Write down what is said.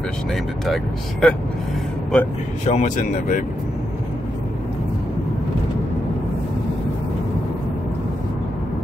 Fish named it Tigris. But show them what's in there, babe.